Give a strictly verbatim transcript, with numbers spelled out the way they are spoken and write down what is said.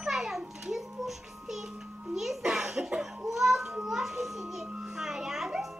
Полянке избушка стоит, в ней зайчик у окошка сидит, а рядом.